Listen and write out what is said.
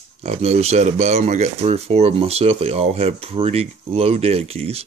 I've noticed that about them. I got 3 or 4 of them myself. They all have pretty low dead keys.